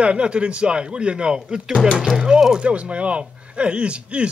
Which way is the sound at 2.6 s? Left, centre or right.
Right.